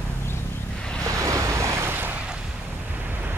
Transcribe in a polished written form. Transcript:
(no speech)